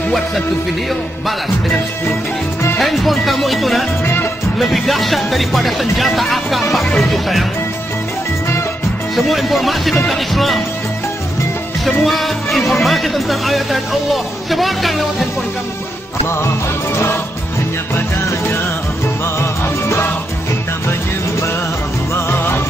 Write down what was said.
Buat satu video, balas dengan 10 video. Handphone kamu itu nak lebih dahsyat daripada senjata AK-47 sayang. Semua informasi tentang Islam, semua informasi tentang ayat-ayat Allah, sebarkan lewat handphone kamu. Allah, hanya padanya Allah, kita menyembah Allah.